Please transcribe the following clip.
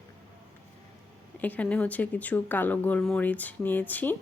এখানে হচ্ছে কিছু কালো গোলমরিচ নিয়েছি।